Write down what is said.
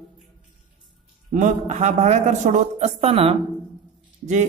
मग हा भागाकार सोडवत असताना जे